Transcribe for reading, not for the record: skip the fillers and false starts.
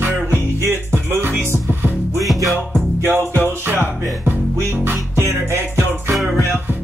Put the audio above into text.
We hit the movies. We go, go, go shopping. We eat dinner at Golden Corral.